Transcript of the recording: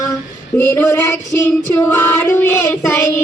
నిన్ను రక్షించువాడు యేసయ్యా.